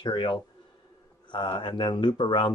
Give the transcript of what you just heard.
Material, and then loop around.